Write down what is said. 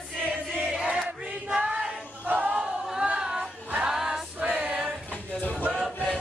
Every night, oh, I swear the world.